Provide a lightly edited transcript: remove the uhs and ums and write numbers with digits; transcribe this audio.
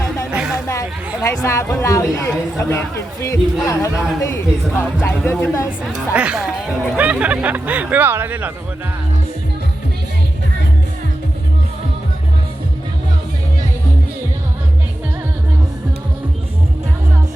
ไม่ คนไทยซาว คนลาวยี่ เขมรกินฟรี ฝรั่งไทยตี้ ขอบใจเด้อที่มาสื่อสาร ไม่บอกอะไรเลยเหรอทุกคนนะ